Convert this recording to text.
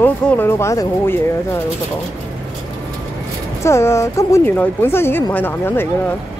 嗰個女老闆一定好好嘢嘅，真係老實講，真係啊！根本原來本身已經唔係男人嚟㗎啦。